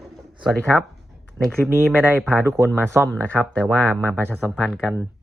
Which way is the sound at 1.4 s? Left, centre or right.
Right.